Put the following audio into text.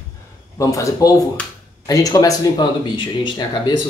Vamos fazer polvo? A gente começa limpando o bicho. A gente tem a cabeça,